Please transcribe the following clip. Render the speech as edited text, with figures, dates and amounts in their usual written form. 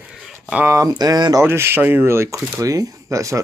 And I'll just show you really quickly. That's how it